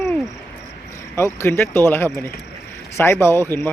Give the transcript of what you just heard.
เอาขึ้นจักตัวแล้วครับวันนี้ สายเบาเอาขึ้นบ่